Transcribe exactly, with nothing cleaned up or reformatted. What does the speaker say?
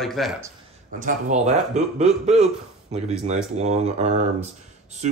Like that. On top of all that, boop, boop, boop. Look at these nice long arms.